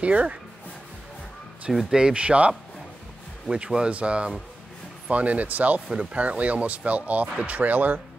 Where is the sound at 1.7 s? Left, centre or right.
Centre.